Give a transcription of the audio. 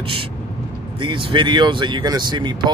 These videos that you're going to see me post.